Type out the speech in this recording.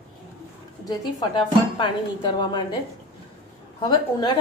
જેથી ફટાફટ પાણી નીતરવા માંડે. હવે ઉનાળા.